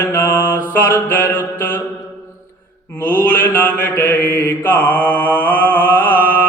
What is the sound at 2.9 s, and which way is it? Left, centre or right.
Mantra, left.